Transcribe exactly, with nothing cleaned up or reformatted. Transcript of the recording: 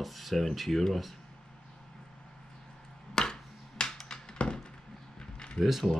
seventy euros. This one.